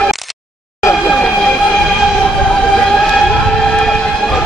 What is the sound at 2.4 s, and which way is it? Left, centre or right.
Siren, centre.